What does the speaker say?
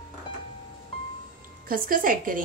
खसखस ऐड करेंगे।